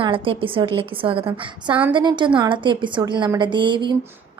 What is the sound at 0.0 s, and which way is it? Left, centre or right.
A woman's voice, right.